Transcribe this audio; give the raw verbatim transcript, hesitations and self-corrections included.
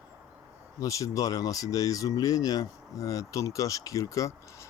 Значить, далі у нас іде ізумлення, е, тонка шкірка.